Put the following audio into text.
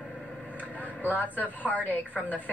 Lots of heartache from the